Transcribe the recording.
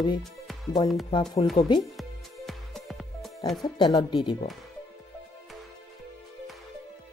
বইল হোৱা ফুলকবি তাৰপিছত তেলত দি দিব।